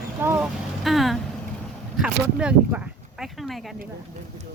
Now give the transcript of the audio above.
เราขับรถเลือกดีกว่า ไปข้างในกันดีกว่า